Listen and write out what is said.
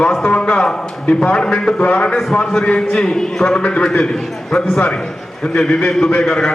వాస్తవంగా డిపార్ట్మెంట్ ద్వారానే స్పాన్సర్ చేయించి టోర్నమెంట్ పెట్టేది ప్రతిసారి. ఎందుకంటే వివేక్ దుబే గారు.